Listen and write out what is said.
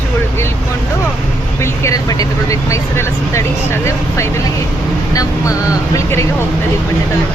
ಇಳ್ಕೊಂಡು ಬಿಳ್ಕೆರೆಯಲ್ಲಿ ಬಟ್ಟೆ ತಗೊಳ್ಬೇಕು. ಮೈಸೂರೆಲ್ಲ ಸುತ್ತಾಡಿ ಇಷ್ಟ ಆದರೆ ಫೈನಲಿ ನಮ್ಮ ಬಿಳ್ಕೆರೆಗೆ ಹೋಗ್ತಾ ಇದೀವಿ ಬಟ್ಟೆ ತಗೊಳ್ಳೋಕೆ.